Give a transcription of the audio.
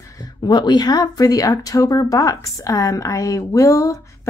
What we have for the October box. I will,